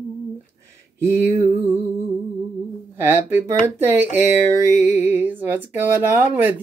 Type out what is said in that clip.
You. Happy birthday, Aries. What's going on with